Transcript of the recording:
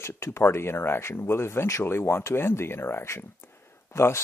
A two-party interaction will eventually want to end the interaction. Thus,